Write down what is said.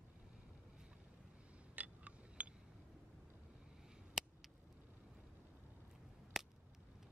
(no speech)